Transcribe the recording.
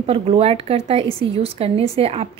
पर glow add करता है। इसे यूज़ करने से आपकी